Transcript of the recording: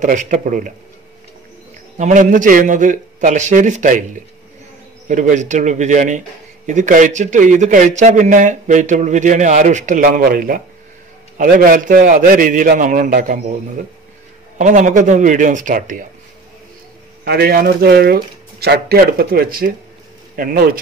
അത്ര ഇഷ്ടപ്പെടില്ല. നമ്മളിന്ന് ചെയ്യുന്നത് തലശ്ശേരി സ്റ്റൈലിൽ ഒരു വെജിറ്റബിൾ ബിരിയാണി. ഇത് കഴിച്ചാൽ പിന്നെ വെജിറ്റബിൾ ബിരിയാണി ആരും ഇഷ്ടമില്ല എന്ന് പറയില്ല. അതേപോലത്തെ അതേ രീതിയിലാണ് നമ്മൾ ഉണ്ടാക്കാൻ പോകുന്നത്. അപ്പോൾ നമുക്കൊന്ന് വീഡിയോ സ്റ്റാർട്ട് ചെയ്യാം. ആദ്യം ഞാനൊരു ചട്ടി അടുപ്പത്ത് വെച്ച് എണ്ണ ഒഴിച്ച്.